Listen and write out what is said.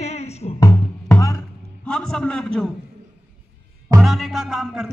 हैं इसको, और हम सब लोग जो पढ़ाने का काम करते।